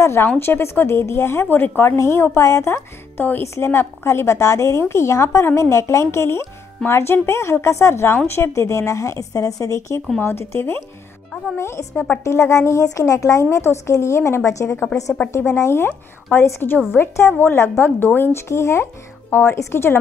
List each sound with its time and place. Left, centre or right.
0.0 s a woman's voice: left
2.0 s a woman's voice: left
8.4 s a woman's voice: left
10.2 s a woman's voice: left
11.9 s speech: left
12.3 s a woman's voice: left
18.5 s a woman's voice: left
19.3 s a woman's voice: left